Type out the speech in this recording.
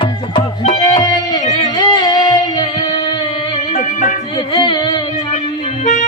আমি।